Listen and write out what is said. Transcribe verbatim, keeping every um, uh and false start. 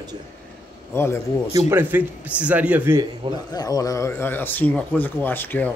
Olha, vou... Que o prefeito precisaria ver em Rolândia. É, olha, assim, uma coisa que eu acho que é